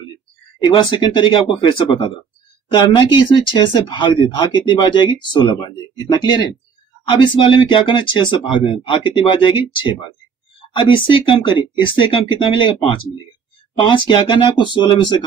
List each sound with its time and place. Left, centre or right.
0.6 s speech: centre